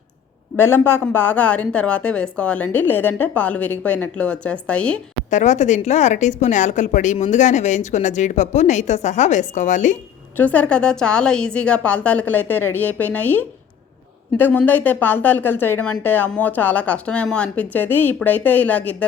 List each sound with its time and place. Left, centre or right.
0.5 s a woman's voice: centre
5.3 s a woman's voice: left
10.3 s speech: centre